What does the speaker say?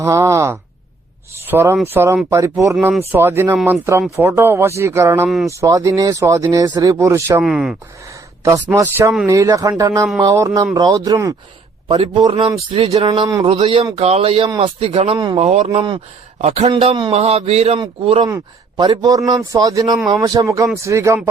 స్వరం స్వరం పరిపూర్ణం స్వాధీనం మంత్రం ఫోటో వశీకరణం స్వాధీనే స్వాధీనే శ్రీపురుషం తస్మస్యం నీలకంఠనం మహోర్ణం రౌద్రం పరిపూర్ణం శ్రీజననం హృదయం కాళయం అస్థిఘనం మహోర్ణం అఖండం మహావీరం కూరం పరిపూర్ణం స్వాధీనం అంశముఖం శ్రీగం.